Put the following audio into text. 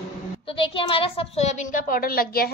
तो देखिए हमारा सब सोयाबीन का पाउडर लग गया है।